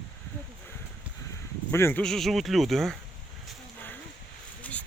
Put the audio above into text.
Блін, тут же живуть люди, а?